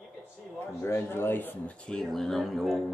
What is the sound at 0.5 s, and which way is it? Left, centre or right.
Speech, left.